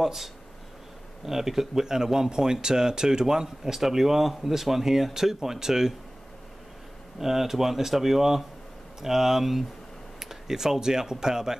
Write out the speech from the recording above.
Watts and a 1.2 to 1 SWR. And this one here, 2.2 to 1 SWR. It folds the output power back.